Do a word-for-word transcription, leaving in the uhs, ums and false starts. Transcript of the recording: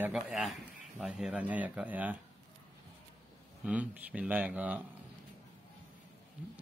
Ya kok ya, lahirannya ya kok ya. Hmm, bismillah ya kok.